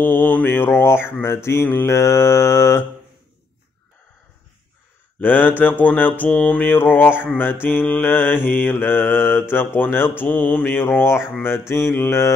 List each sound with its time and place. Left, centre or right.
0.0 s mantra: left
5.2 s mantra: left